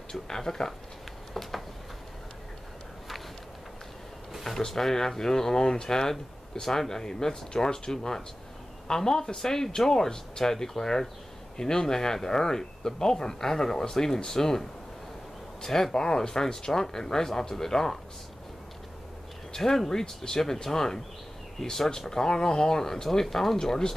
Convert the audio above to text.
To Africa. After spending an afternoon alone, Ted decided that he missed George too much. "I'm off to save George," Ted declared. He knew they had to hurry. The boat from Africa was leaving soon. Ted borrowed his friend's truck and raced off to the docks. Ted reached the ship in time. He searched for cargo hold until he found George's